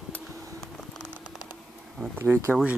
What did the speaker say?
Vat reikia.